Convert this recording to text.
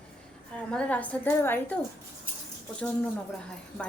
আর আমাদের রাস্তার ধারে বাড়ি তো প্রচণ্ড নোংরা হয়।